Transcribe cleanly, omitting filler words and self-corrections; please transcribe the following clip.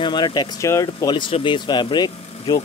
हमारा textured polyester based fabric जो।